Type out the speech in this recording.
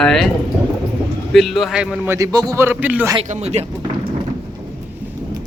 आहे पिल्लू आहे म्हण मध्ये. बघू बरं पिल्लू आहे का मध्ये आपण.